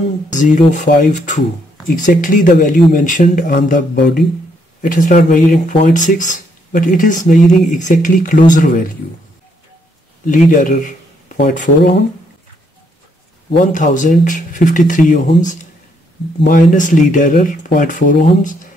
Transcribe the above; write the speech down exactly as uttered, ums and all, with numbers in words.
zero five two, exactly the value mentioned on the body. It is not measuring zero point six, but it is measuring exactly closer value. Lead error zero point four ohm, one thousand fifty-three ohms minus lead error zero point four ohms.